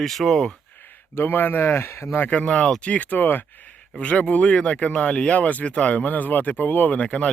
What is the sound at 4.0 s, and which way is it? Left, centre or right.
Speech, left.